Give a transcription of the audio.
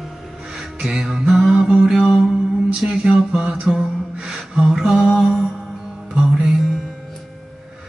깨어나 보려 움직여봐도 얼어버린.